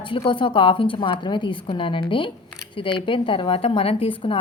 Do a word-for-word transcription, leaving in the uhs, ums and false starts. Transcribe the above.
ఖర్చుల కోసం ఒక హాఫ్ ఇంచ్ మాత్రమే తీసుకున్నానండి. సో ఇది అయిపోయిన తర్వాత మనం తీసుకున్న.